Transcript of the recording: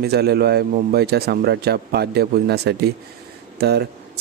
मी चाललेलो आहे मुंबईच्या सम्राटच्या पाद्यपूजनासाठी. तर.